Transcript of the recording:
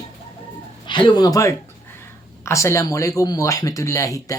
Hello mga part. Assalamualaikum warahmatullahi.